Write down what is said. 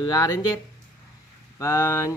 Từ A đến Z. Và.